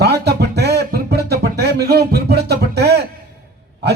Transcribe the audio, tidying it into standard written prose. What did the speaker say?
தாழ்த்தப்பட்ட, பிற்படுத்தப்பட்ட, மிகவும் பிற்படுத்தப்பட்ட.